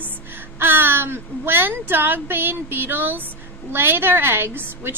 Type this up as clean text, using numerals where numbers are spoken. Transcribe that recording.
When dogbane beetles lay their eggs, which